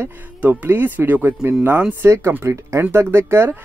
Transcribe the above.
तो please video को इत्मीनान से कंप्लीट एंड तक देखकर।